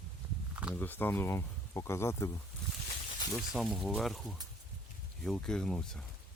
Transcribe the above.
Не достану вам показати, бо до самого верху гілки гнуться.